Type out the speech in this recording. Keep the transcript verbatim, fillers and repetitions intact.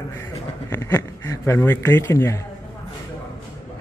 แฟนมวยกรี๊ดกันใหญ่